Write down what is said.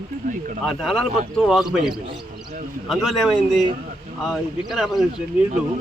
ఆ నాలాలు మొత్తం ఆక్యుపై అయిపోయింది. అందువల్ల ఏమైంది, ఆ వికారాబాద్ నుంచి నీళ్లు.